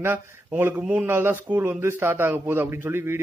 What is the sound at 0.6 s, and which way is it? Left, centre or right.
A man's voice, right.